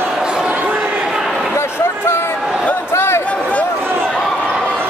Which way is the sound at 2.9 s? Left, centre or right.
Left.